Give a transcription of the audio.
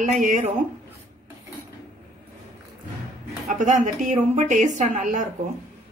நல்லா ஏறும். அப்பதான் அந்த டீ ரொம்ப டேஸ்டா நல்லா இருக்கும்.